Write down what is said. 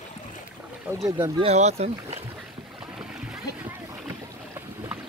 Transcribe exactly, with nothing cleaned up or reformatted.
Ujeedaan biyaha waatan.